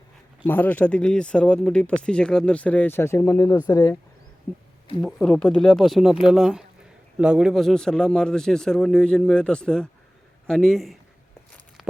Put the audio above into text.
महाराष्ट्रातील ही सर्वात मोठी 35 एकरात नर्सरी आहे, शासनमान्य नर्सरी आहे. रोपं दिल्यापासून आपल्याला लागवडीपासून सल्ला, मार्गदर्शन, सर्व नियोजन मिळत असतं आणि.